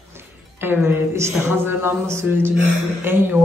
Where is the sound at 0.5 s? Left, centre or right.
Centre.